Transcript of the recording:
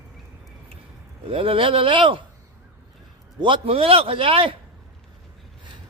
เร็วเร็วเร็วเร็ว ปวดมือแล้วขยาย